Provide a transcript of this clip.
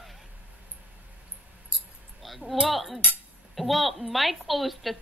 Well, Mike closed the